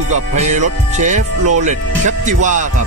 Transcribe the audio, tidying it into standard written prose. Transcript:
กับภายในรถเชฟโรเลตแคปติว่าครับ